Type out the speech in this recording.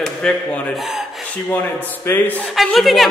That Vic wanted. She wanted space. I'm looking at